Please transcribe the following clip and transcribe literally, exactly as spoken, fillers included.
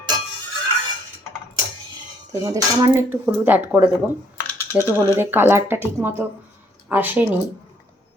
এর মধ্যে সামান্য একটু হলুদ অ্যাড করে দেবো, যেহেতু হলুদের কালারটা ঠিক মতো আসেনি।